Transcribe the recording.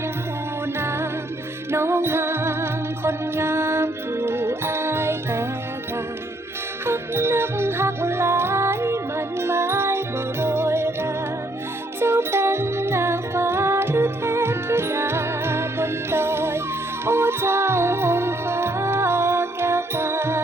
คู่น้ำน้องนางคนงามผู้อายแต่กา ฮักนักฮักหลายมันไม้บ่โรยรา เจ้าเป็นนางฟ้าหรือเทพธิดา บนดอย โอ้เจ้าหงฟ้า แก้วตา